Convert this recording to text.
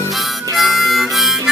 (no speech)